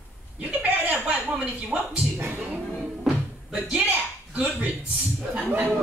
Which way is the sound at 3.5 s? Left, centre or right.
Centre.